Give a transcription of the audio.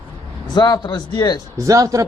Завтра здесь. Завтра.